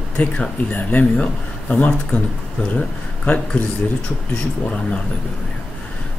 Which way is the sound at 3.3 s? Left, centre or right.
Left.